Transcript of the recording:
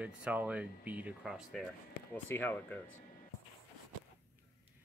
Good solid bead across there. We'll see how it goes.